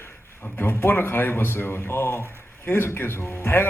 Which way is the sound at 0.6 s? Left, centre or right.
Left.